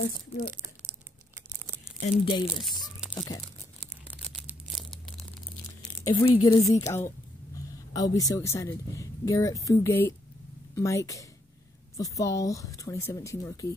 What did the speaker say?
Westbrook and Davis. Okay. If we get a Zeke, I'll be so excited. Garrett Fugate, Mike Fafaul, 2017 rookie.